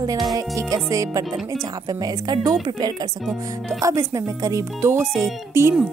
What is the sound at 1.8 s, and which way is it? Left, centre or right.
A woman's voice, right.